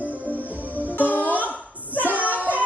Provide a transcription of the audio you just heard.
สอง สาม